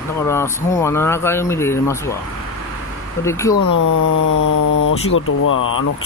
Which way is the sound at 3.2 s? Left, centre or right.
Centre.